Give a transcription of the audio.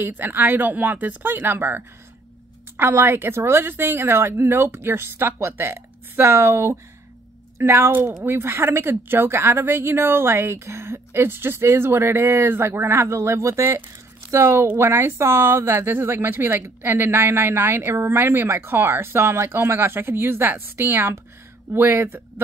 And I don't want this plate number. I'm like, it's a religious thing. And they're like, nope, you're stuck with it. So now we've had to make a joke out of it, you know, like it just is what it is. Like, we're gonna have to live with it. So when I saw that this is like meant to be like ended 999, it reminded me of my car. So I'm like, oh my gosh, I could use that stamp with the